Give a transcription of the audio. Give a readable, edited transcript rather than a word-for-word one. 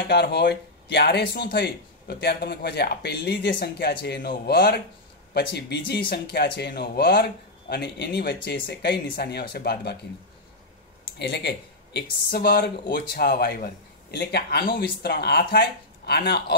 ગુણાકાર હોય ત્યારે શું થઈ? તો ત્યારે તમને ખબર છે, આ પહેલી જે સંખ્યા છે એનો વર્ગ, પછી બીજી સંખ્યા છે એનો વર્ગ અને એની વચ્ચે કઈ નિશાની આવશે? બાદબાકીની. એટલે કે એક્સ વર્ગ ઓછા વાય વર્ગ, એટલે કે આનું વિસ્તરણ આ થાય, આના.